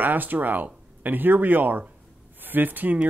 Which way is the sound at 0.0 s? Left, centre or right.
Right.